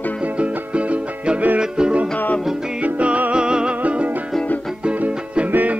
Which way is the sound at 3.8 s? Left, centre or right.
Right.